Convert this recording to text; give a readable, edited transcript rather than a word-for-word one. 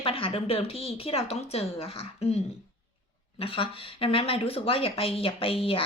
ปัญหาเดิมๆที่เราต้องเจออะค่ะ นะคะ ดังนั้นมายรู้สึกว่าอย่าไป